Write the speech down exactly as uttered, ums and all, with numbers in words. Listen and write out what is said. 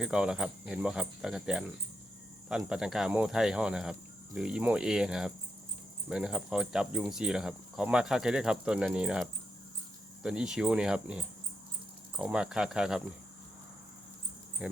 คือเก่าแล้วครับ เห็นบ่ครับตั๊กแตน พันธุ์ปาตังกาโมไทยเฮานะครับ หรืออีโมเอนะครับ เบิ่งนะครับ เขาจับยุงซีแล้วครับ เขามาคักเลยครับต้นอันนี้นะครับ ต้นอีชิวนี่ครับนี่ เขามาคักคักครับนี่